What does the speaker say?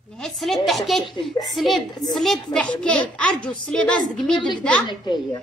Tesliḍ taḥkayt, tesliḍ taḥkayt, arǧu, tesliḍ-as deg mi d-tebda?